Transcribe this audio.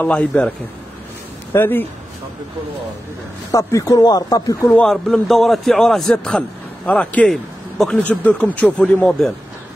الله يبارك. هذه tapis couloir، tapis couloir بالمدوره تاعو راه زاد دخل، راه كاين. دوك نجبدو لكم تشوفوا les modèles.